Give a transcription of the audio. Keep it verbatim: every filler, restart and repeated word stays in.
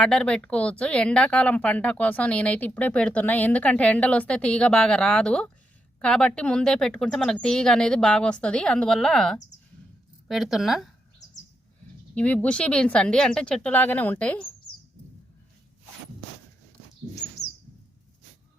Order పెట్టుకోవచ్చు. ఎండాకాలం పంట కోసం నేనైతే ఇప్పుడే పెడుతున్నా, ఎందుకంటే ఎండలు వస్తే తీగ బాగా రాదు కాబట్టి ముందే పెట్టుకుంటే మనకు తీగ అనేది బాగా వస్తుంది, అందువల్ల పెడుతున్నా. ఇవి బుషీ బీన్స్ అండి, అంటే చెట్టులాగానే ఉంటాయి.